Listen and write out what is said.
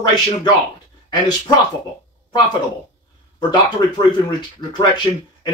Of God, and is profitable for doctrine, reproof, and correction and